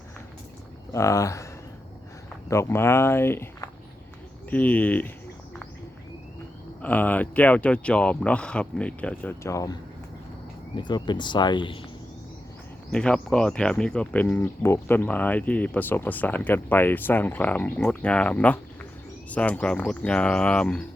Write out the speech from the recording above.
ดอกไม้ ที่ แก้วเจ้าจอมเนาะครับนี่แก้วเจ้าจอม นี่ก็เป็นไทร นี่ครับก็แถบนี้ก็เป็นปลูกต้นไม้ที่ผสมผสานกันไปสร้างความงดงามเนาะ สร้างความงดงาม